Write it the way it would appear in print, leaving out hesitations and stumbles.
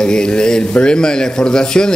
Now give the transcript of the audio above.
El problema de la exportación.